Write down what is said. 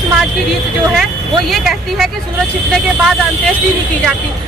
समाज की रीत जो है वो ये कहती है कि सूरज छिपने के बाद अंत्येष्टि नहीं की जाती।